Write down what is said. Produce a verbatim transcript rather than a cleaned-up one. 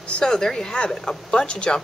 So there you have it, a bunch of jumpers.